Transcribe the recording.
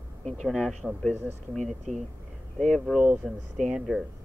International business community, they have rules and standards.